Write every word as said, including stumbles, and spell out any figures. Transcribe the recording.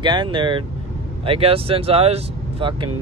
Again, they're, I guess since I was fucking